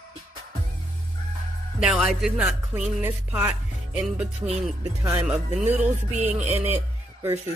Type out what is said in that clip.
Now, I did not clean this pot in between the time of the noodles being in it versus